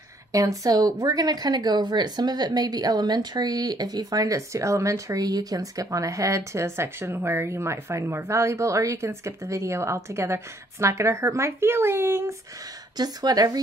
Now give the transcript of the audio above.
And so we're going to kind of go over it. Some of it may be elementary. If you find it's too elementary, you can skip on ahead to a section where you might find more valuable, or you can skip the video altogether. It's not going to hurt my feelings. Just whatever.